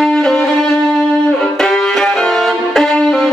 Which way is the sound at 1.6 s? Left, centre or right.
Centre.